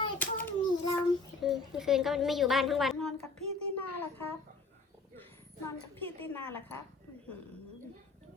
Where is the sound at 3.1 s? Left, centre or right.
Right.